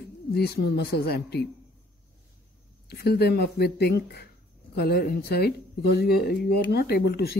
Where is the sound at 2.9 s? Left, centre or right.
Left.